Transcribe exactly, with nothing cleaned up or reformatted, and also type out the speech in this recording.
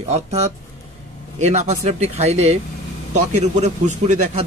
অর্থাৎ এই নাপা সিরাপটি খাইলে ত্বকের উপরে ফুসফুড়ি দেখা।